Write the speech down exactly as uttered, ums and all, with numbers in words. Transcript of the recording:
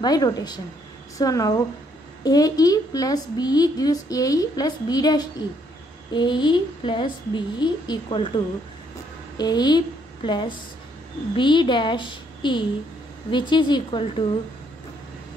By rotation. So now A E plus B E gives A E plus B dash E. A E plus B E equal to A E plus B dash E, which is equal to.